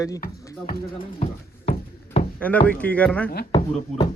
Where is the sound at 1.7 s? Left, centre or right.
Centre.